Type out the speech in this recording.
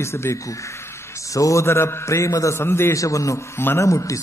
ಸೋದರ ಪ್ರೇಮದ ಸಂದೇಶವನ್ನು ಮನಮುಟ್ಟಿಸಬೇಕು.